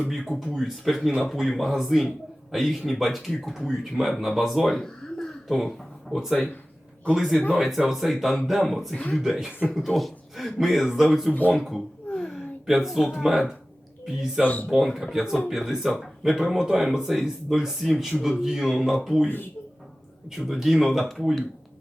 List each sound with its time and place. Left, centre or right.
0.1 s a man's voice: centre
4.7 s a sound: centre
6.1 s a man's voice: centre
11.5 s a sound: centre
12.6 s a man's voice: centre
14.4 s speech: left
14.7 s a man's voice: centre
20.3 s a man's voice: centre